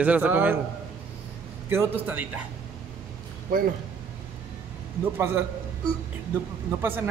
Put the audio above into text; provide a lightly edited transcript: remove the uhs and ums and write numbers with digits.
Ya se la está comiendo. Quedó tostadita. Bueno. No pasa nada.